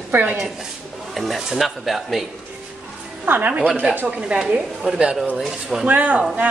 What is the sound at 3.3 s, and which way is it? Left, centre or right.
Speech, right.